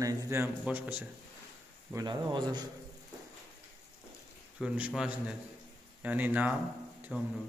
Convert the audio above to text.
Juda ham boshqacha bo'ladi. Hozir ko'rinishi mana shunday. Ya'ni nam, темный.